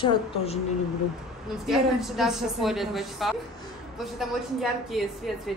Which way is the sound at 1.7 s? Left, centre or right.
Centre.